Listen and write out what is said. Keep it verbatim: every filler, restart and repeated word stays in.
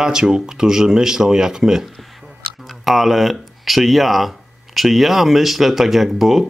Przyjaciół, którzy myślą jak my. Ale czy ja, czy ja myślę tak jak Bóg?